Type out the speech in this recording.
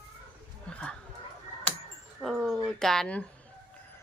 นะคะ การ